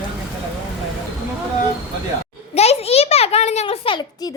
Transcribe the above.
Guys, ഈ ബാഗാണ് ഞങ്ങൾ സെലക്ട് ചെയ്തത്.